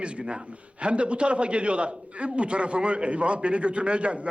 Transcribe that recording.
Günah mı? Hem de bu tarafa geliyorlar. Bu tarafımı eyvah, beni götürmeye geldiler.